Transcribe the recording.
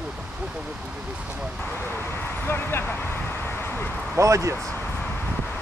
Молодец.